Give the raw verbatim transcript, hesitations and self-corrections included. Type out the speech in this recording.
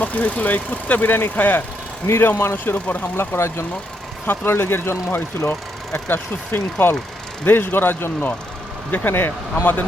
কি হয়েছিল এই কুত্তা বিরিয়ানি খায়া নিরীহ মানুষের উপর হামলা করার জন্য? ছাত্রলীগের জন্ম হয়েছিল একটা সুশৃঙ্খল দেশ গড়ার জন্য, যেখানে আমাদের।